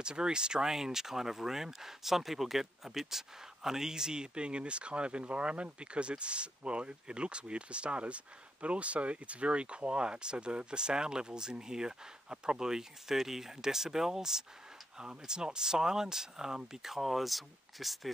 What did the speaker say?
It's a very strange kind of room. Some people get a bit uneasy being in this kind of environment because it's, well, it looks weird for starters, but also it's very quiet. So the sound levels in here are probably 30 decibels. It's not silent because just